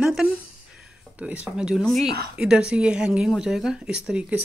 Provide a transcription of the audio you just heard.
ना तनु, तो इस पर मैं झूलूंगी। इधर से ये हैंगिंग हो जाएगा इस तरीके से।